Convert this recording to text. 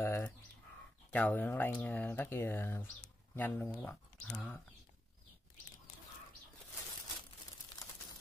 Chồi nó lên rất là nhanh luôn các bạn. Đó.